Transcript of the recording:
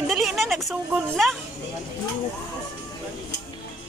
Dali na, nagsugod na.